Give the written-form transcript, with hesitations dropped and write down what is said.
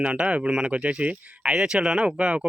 అంట. ఇప్పుడు మనకు వచ్చేసి 5 చిల్లరనా ఒక.